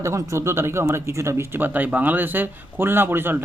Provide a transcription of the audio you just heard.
দেখুন 14 তারিখে আমরা কিছুটা বৃষ্টিপাত, তাই বাংলাদেশের খুলনা, বরিশাল,